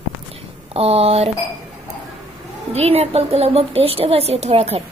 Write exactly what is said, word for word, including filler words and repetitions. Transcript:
और green Apple का लगभग टेस्ट है, बस ये थोड़ा खट्टा।